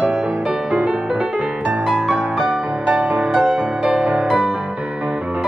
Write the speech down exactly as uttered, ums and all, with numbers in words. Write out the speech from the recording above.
(no speech)